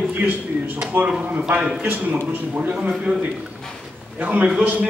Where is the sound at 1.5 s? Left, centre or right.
Centre.